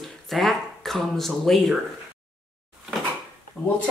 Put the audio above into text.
That comes later. And we'll